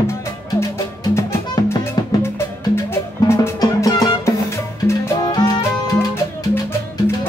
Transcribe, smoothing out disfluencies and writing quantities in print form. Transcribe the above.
(no speech)